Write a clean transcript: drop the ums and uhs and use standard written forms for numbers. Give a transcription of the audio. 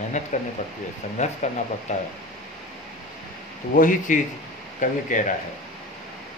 मेहनत करनी पड़ती है, संघर्ष करना पड़ता है। तो वही चीज़ कवि कह रहा है।